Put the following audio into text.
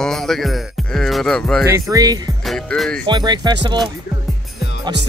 Look at that. Hey, what up, bro? Day 3. Day 3. Point Break Festival. I'm still.